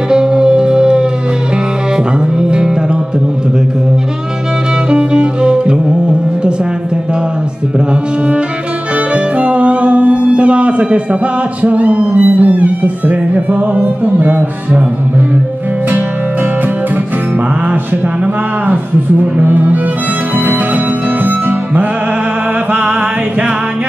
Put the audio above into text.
Quando notte non ti vedo, non ti sento in queste braccia, non ti vaso questa faccia, non ti stringo forte in braccia a me. Ma scetanno ma sto suono, mi fai chiagnere.